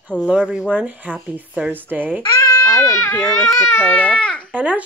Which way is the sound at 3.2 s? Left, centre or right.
Centre.